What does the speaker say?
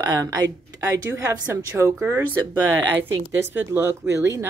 I do have some chokers, but I think this would look really nice.